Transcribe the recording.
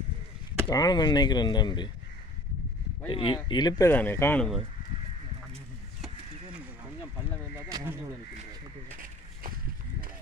காணுமென்னு நினைக்கிறேன் தம்பி. இழுப்பே தானே காணுமா? கொஞ்சம் பள்ளம் இருந்தால் தான் தண்ணி உள்ள நிற்கின்றது.